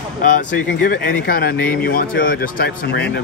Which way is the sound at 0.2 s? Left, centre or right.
Left.